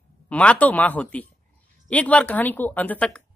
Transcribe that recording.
माँ तो माँ होती है। एक बार कहानी को अंत तक।